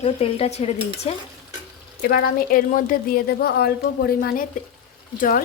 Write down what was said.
তো তেলটা ছেড়ে দিয়েছে। এবার আমি এর মধ্যে দিয়ে দেব অল্প পরিমাণে জল।